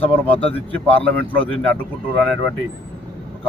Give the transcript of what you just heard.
సభలో మద్దతు ఇచ్చి పార్లమెంట్లో దీన్ని అడ్డుకుంటున్నారు అనేటువంటి ఒక.